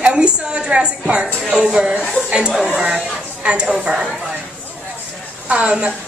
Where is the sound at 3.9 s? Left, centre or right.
Centre.